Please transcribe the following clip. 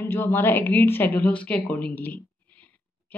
जो हमारा agreed schedule है उसके अकॉर्डिंगली।